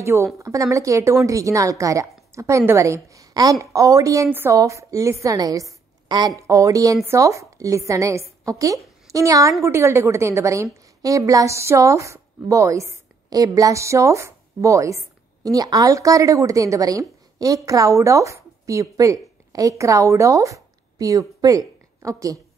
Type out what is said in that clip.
പോവും. അപ്പം നമ്മൾ കേട്ടുകൊണ്ടിരിക്കുന്ന ആൾക്കാരാ. അപ്പം എന്ത് പറയും? An audience of listeners, an audience of listeners. Okay. ഇനി ആൺകുട്ടികളുടെ കൂട്ടത്തിൽ എന്ത് പറയും? A blush of boys, a blush of boys. ഇനി ആൾക്കാരുടെ കൂട്ടത്തിൽ എന്ത് പറയും? A crowd of people, a crowd of people. Okay.